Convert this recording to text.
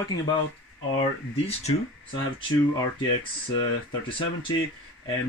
Talking about are these two. So I have two RTX 3070 and